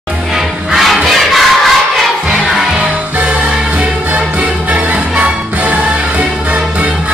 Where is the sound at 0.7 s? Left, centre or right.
Centre.